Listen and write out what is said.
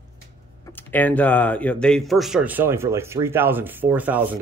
And you know, they first started selling for like $3,000, $4,000.